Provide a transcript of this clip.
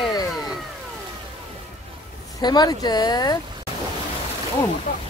세 마리째.